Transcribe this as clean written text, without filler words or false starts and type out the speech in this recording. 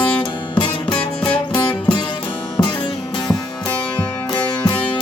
(no speech)